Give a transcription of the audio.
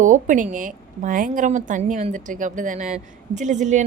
ஓப்பனிங்கே பயங்கரமாக தண்ணி வந்துட்டுருக்கு, அப்படி தானே? ஜில்லு ஜில்லுன்னு.